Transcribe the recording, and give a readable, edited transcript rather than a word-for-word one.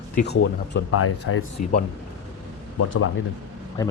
ที่โคนนะครับ ส่วนปลายใช้สีบอล บอลสว่างนิดนึงให้มัน